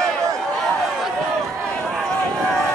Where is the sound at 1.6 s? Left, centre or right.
Centre.